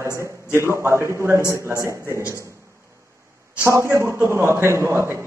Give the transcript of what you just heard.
হয়েছে, যেগুলো অলরেডি তোমরা নিচের ক্লাসে জেনে এসেছো। সব থেকে গুরুত্বপূর্ণ অধ্যায় হলো অধ্যায়।